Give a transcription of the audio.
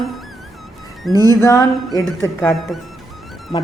நீதான் எடுத்துக்காட்டு.